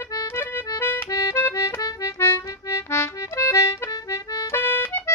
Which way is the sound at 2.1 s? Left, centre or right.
Left.